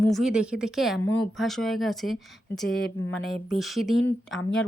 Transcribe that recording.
Movie দেখে দেখে এমন অভ্যাস হয়ে গেছে যে মানে বেশি দিন আমি আর।